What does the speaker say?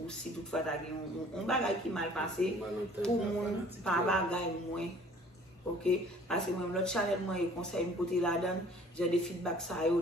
Si toutfwa ta gen yon bagay ki mal pase, pou moun pa bagay mwen. Ok, paske mwen lòt chanèl mwen e konsèy m pote ladan, jan de feedback sa yo.